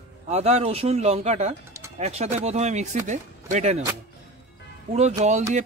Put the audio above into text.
আদা রসুন লঙ্কাটা একসাথে প্রথমে মিক্সিতে বেটে নেব। পুরো জল দিয়ে।